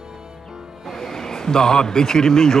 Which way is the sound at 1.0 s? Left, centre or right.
Centre.